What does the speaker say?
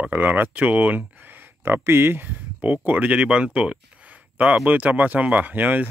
Dalam racun. Tapi pokok dia jadi bantut, tak bercambah-cambah. Yang